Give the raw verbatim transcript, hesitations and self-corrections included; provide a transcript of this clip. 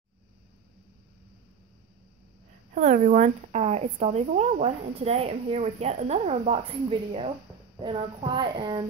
Hello everyone, uh, it's Doll Diva one oh one, and today I'm here with yet another unboxing video in a quiet and